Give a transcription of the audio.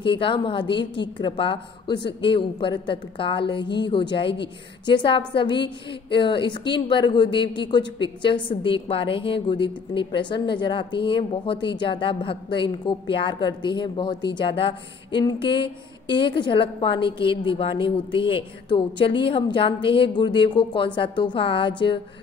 देखेगा, महादेव की कृपा उसके ऊपर तत्काल ही हो जाएगी। जैसा आप सभी स्क्रीन पर गुरुदेव की कुछ पिक्चर्स देख पा रहे हैं, गुरुदेव कितने प्रसन्न नजर आते हैं। बहुत ही ज़्यादा भक्त इनको प्यार करते हैं, बहुत ही ज़्यादा इनके एक झलक पाने के दीवाने होते हैं। तो चलिए हम जानते हैं गुरुदेव को कौन सा तोहफा आज।